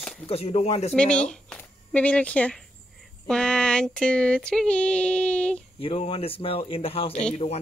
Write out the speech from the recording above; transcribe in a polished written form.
Because you don't want the smell. Baby, baby, look here. One, two, three. You don't want the smell in the house and you don't want.